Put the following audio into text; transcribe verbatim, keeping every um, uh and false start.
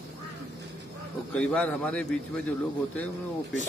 तो कई बार हमारे बीच में जो लोग होते हैं वो।